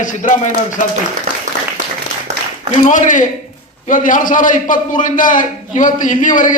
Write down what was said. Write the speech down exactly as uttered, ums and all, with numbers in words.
ಸಿದ್ದರಾಮಯ್ಯನವ್ರಿಗೆ ಸಲ್ತೈತಿ. ನೀವು ನೋಡ್ರಿ, ಇವತ್ತು ಎರಡು ಸಾವಿರ ಇಪ್ಪತ್ತ್ಮೂರರಿಂದ ಇವತ್ತು ಇಲ್ಲಿವರೆಗೆ.